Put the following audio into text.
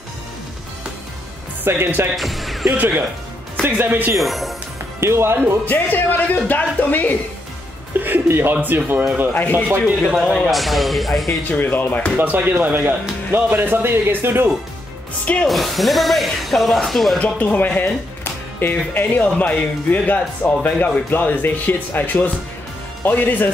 Second check. Heal trigger. 6 damage heal. Heal 1. Oops. JJ, what have you done to me? He haunts you forever. I hate you with all my hate. I hate you with all my hate. Plus 1k to my Vanguard. No, but there's something you can still do. Skill! Limit Break! Color Blast 2, I drop 2 from my hand. If any of my rear guards or Vanguard with Blau is they hits, I choose all units in